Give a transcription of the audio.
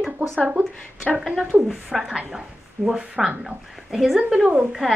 ተኮስ አድርጉት። ጨርቅነቱ ውፍረት አለው፣ ወፍራም ነው። ይሄ ዝም ብሎ።